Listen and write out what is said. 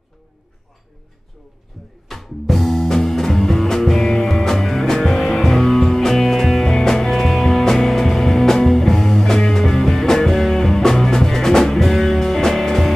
(no speech)